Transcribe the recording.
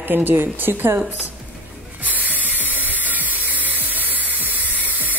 And do two coats.